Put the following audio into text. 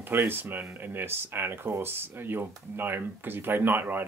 Policeman in this, and of course you'll know him because he played Knight Rider.